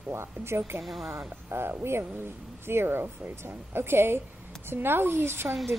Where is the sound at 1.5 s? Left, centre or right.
Right.